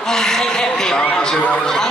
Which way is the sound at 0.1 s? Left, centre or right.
Centre.